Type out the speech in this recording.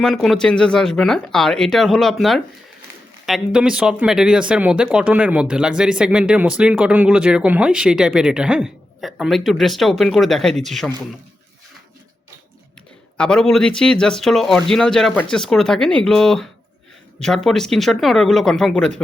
কোনো চেঞ্জেস আসবে না। আর এটা হলো আপনার একদমই সফট ম্যাটেরিয়ালসের মধ্যে, কটনের মধ্যে, লাক্সারি সেগমেন্টের মসলিন কটনগুলো যেরকম হয় সেই টাইপের এটা। হ্যাঁ, আমরা একটু ড্রেসটা ওপেন করে দেখাই দিচ্ছি সম্পূর্ণ। আবারও বলে দিচ্ছি, জাস্ট হলো অরিজিনাল যারা পারচেস করে থাকেন এগুলো ঝটপট স্ক্রিনশট নিয়ে অর্ডারগুলো কনফার্ম করে।